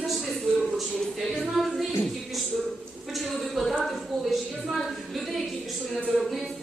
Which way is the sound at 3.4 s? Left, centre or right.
Centre.